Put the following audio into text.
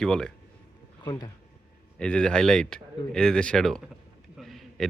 কি বলে? কোনটা? এই যে হাইলাইট, এই যে শ্যাডো।